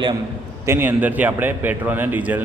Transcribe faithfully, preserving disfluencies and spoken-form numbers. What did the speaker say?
તેની અંદરથી આપણે પેટ્રોલ અને ડીઝલ.